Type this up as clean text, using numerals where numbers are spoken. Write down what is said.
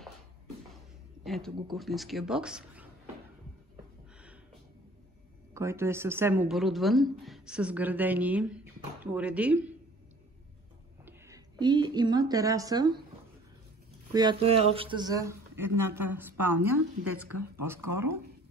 Ето го кухненския бокс, който е съвсем оборудван с вградени уреди. И има тераса, която е обща за едната спалня, детска по-скоро.